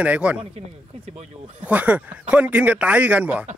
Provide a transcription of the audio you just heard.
ไหนคน คนกินก็คือสิบ่อยู่ คนกินก็ตายคือกันบ่